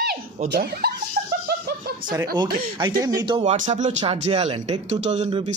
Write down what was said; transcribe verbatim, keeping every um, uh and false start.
వద్దా? సరే, ఓకే. అయితే మీతో వాట్సాప్లో చాట్ చేయాలంటే two thousand rupees.